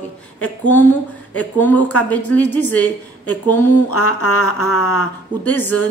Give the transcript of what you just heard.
É como eu acabei de lhe dizer, é como o desânimo.